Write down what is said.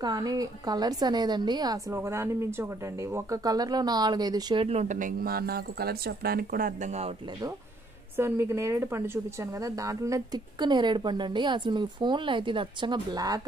కానీ కలర్స్ అనేదండి అసలు ఒకదాని మించి ఒకటండి. ఒక కలర్లో 4-5 షేడ్లు ఉంటున్నాయి. నాకు కలర్స్ చెప్పడానికి కూడా అర్థం కావట్లేదు. సో మీకు నేరేడు పండు చూపించాను కదా, దాంట్లోనే థిక్ నేరేడు పండు అండి. అసలు మీకు ఫోన్లో అయితే ఇది అచ్చంగా బ్లాక్.